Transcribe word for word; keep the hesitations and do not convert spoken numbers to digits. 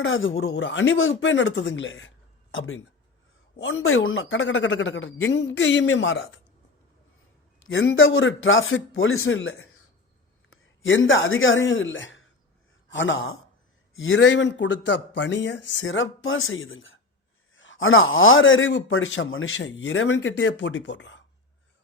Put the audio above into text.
அது ஒரு ஒரு அணிவகுப்பே நடத்துதுங்களே அப்படின்னு. ஒன் பை ஒன்னா கட கட கட கட கட, எங்கேயுமே மாறாது. எந்த ஒரு டிராஃபிக் போலீஸும் இல்லை, எந்த அதிகாரியும் இல்லை. ஆனால் இறைவன் கொடுத்த பணியை சிறப்பாக செய்யுதுங்க. ஆனால் ஆறறிவு படித்த மனுஷன் இறைவன்கிட்டயே போட்டி போடுறான்.